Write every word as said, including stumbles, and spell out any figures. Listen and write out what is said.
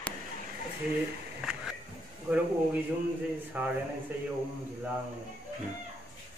ꯑꯁꯤ ꯑꯩꯈꯣꯏꯅ ꯎꯒꯤ ꯌꯨꯝꯁꯤ ꯁꯥꯔꯦꯅ ꯆꯍꯤ ꯑꯍꯨꯝꯗꯤ ꯂꯥꯡꯉꯦ꯫